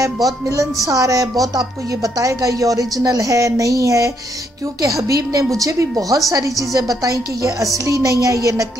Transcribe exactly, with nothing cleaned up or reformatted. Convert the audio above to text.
बहुत मिलनसार है, बहुत आपको ये बताएगा ये ओरिजिनल है नहीं है, क्योंकि हबीब ने मुझे भी बहुत सारी चीज़ें बताई कि ये असली नहीं है, ये नकली।